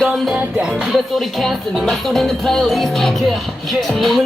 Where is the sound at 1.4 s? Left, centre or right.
Centre.